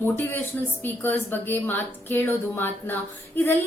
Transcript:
Motivational speakers ಬಗ್ಗೆ ಮಾತ್ ಕೇಳೋದು, ಮಾತ್ನ ಇದೆಲ್ಲ.